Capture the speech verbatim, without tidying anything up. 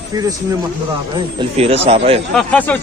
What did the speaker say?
الفيرس من محمد أربعين. الفيرس أربعين.